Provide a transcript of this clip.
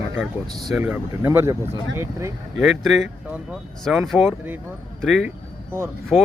మాట్లాడుకోవచ్చు సేల్ కాబట్టి. నెంబర్ చెప్పండి sir. 83 83 74 74 34 3 4. 4.